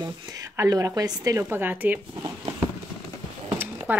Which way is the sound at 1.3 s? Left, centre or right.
Right.